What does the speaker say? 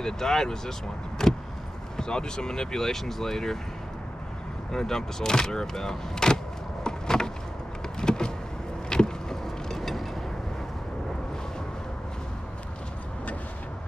That died was this one. So I'll do some manipulations later. I'm gonna dump this old syrup out.